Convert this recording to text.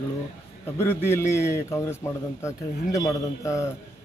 ಅಭಿವೃದ್ಧಿಯಲ್ಲಿ ಕಾಂಗ್ರೆಸ್ ಮಾಡಿದಂಥ, ಹಿಂದೆ ಮಾಡಿದಂಥ.